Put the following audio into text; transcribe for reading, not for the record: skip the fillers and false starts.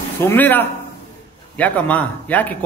ಸುಮ್ಮನಿರಾ. ಯಾಕಮ್ಮ ಯಾಕೆ?